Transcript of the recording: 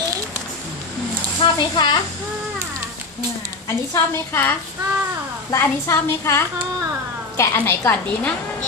ชอบไหมคะ อันนี้ชอบไหมคะ และอันนี้ชอบไหมคะ แกะอันไหนก่อนดีนะ